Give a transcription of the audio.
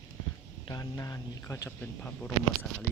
ด้านหน้านี้ก็จะเป็นพระบรมสารี